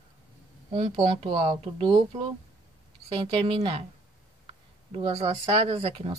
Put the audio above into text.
Um ponto alto duplo sem terminar, duas laçadas aqui no